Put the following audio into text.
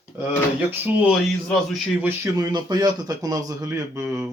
Якщо її зразу ще й вощиною напаяти, так вона взагалі якби.